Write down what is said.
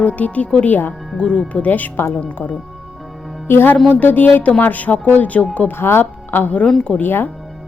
প্রতীতি করিয়া গুরু উপদেশ পালন করো। ইহার মধ্য দিয়েই তোমার সকল যোগ্য ভাব আহরণ করিয়া।